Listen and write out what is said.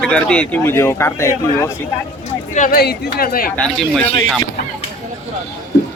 गर्दी आहे की व्हिडिओ काढता येत नाही व्यवस्थित, कारण की म्हशी थांब.